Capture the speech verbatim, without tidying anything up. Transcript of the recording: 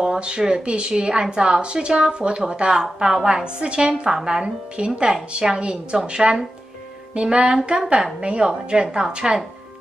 是必须按照释迦佛陀的八万四千法门平等相应众生。你们根本没有认道乘。